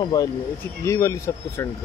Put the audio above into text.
Mobile में इसी यही वाली सबको सेंड।